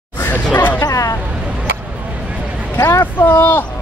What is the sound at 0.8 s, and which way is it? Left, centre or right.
Speech, left.